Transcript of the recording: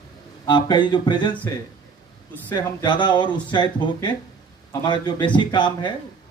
आपका ये जो प्रेजेंस है उससे हम ज़्यादा और उत्साहित होके हमारा जो बेसिक काम है।